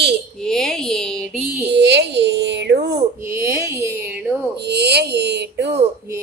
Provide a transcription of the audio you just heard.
A ಏಡಿ. A ಏಳು. A ಏಳು. ಎ ಏಟು.